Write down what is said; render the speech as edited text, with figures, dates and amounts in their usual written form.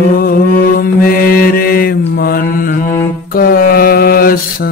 मेरे मन का।